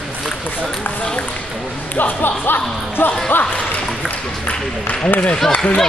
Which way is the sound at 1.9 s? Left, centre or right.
Left.